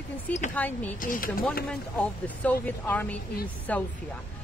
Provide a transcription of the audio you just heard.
You can see behind me is the monument of the Soviet Army in Sofia.